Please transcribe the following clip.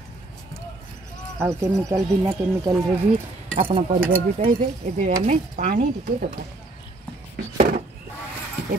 ଆଉ କେମିକାଲ, ବିନା କେମିକାଲରେ ବି ଆପଣ ପରିବା ବି ପାଇବେ। ଏବେ ଆମେ ପାଣି ଟିକେ ଦେବା।